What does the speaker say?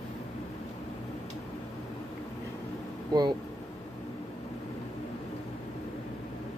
Well.